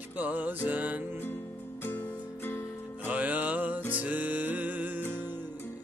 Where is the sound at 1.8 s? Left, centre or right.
Left.